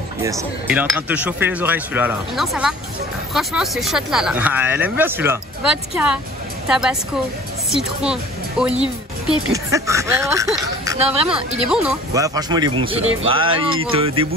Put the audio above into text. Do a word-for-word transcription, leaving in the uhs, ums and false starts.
Yes. Il est en train de te chauffer les oreilles celui-là là. Non, ça va. Franchement, ce shot là là. Ah, elle aime bien celui-là. Vodka, tabasco, citron, olive, pépite. Vraiment. Non, vraiment, il est bon, non? Ouais, franchement, il est bon celui-là. Il est vraiment Bah, il bon. te débouche.